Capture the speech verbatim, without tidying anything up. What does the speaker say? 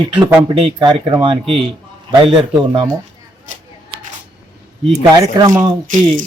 కిట్లు పంపిణీ కార్యక్రమానికి బయలుదేరుతూ ఉన్నాము. ఈ కార్యక్రమంకి.